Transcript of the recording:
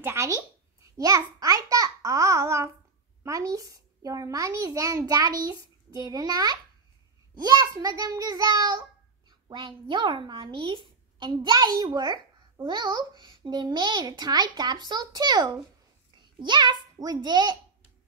Daddy? Yes, I thought all of your mommies and daddies, didn't I? Yes, Madame Gazelle. When your mommies and daddy were little, they made a time capsule too. Yes, we did.